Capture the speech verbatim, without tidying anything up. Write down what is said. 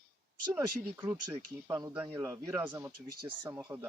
Przynosili kluczyki panu Danielowi, razem oczywiście z samochodami.